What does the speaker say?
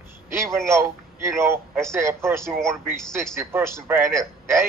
Even though, you know, I say a person want to be 60, a person buying that. That